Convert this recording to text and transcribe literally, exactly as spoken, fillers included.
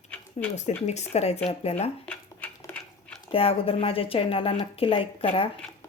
व्यवस्थित मिक्स करायचं आहे आपल्याला. त्या अगोदर माझ्या चॅनलला नक्की लाईक करा.